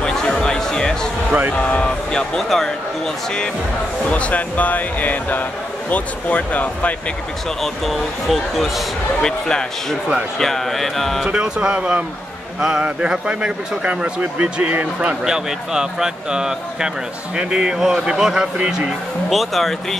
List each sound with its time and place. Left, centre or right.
0.0 s music: centre
1.5 s speech: centre
4.1 s speech: left
7.6 s speech: centre
9.2 s speech: centre
11.2 s a man's voice: centre
15.2 s speech: centre
19.2 s speech: centre